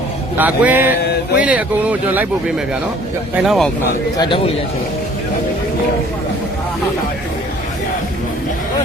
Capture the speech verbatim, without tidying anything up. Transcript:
ဒါကွင်းကွင်းတွေအကုန်လုံးကျွန်တော်လိုက်ပို့ပေးမယ်ဗျာနော်။ကိုင်တော့ပါအောင်ခဏလေး။စိုက်တက်ဖို့လေးရိုက်ချင်လို့။